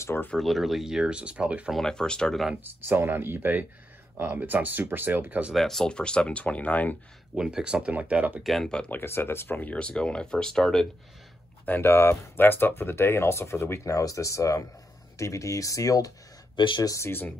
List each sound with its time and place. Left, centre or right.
0.0 s speech: left
0.4 s speech: centre
1.7 s speech: centre
2.5 s speech: right
5.5 s speech: centre
7.3 s speech: centre
8.5 s speech: centre
8.9 s speech: left; by 10.9 s centre
11.6 s speech: left
16.5 s speech: left
16.8 s speech: left